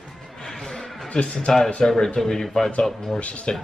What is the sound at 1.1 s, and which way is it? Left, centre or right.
Speech, left.